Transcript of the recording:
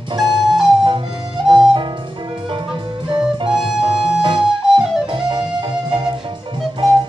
(no speech)